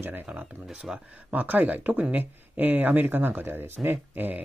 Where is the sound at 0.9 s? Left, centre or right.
Centre.